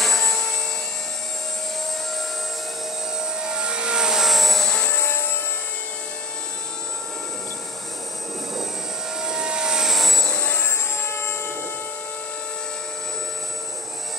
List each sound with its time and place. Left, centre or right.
0.0 s helicopter: centre
3.3 s vehicle: centre
4.8 s a sound: left
9.2 s vehicle: centre
10.4 s vehicle: left